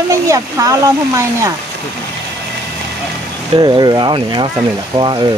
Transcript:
มาเหยียบเท้าเราทำไมเนี่ย เออ เออ เอานี่ เอาส่ำนี่ล่ะ เพราะว่า เออ